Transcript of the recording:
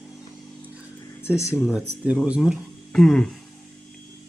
Це 17 розмір.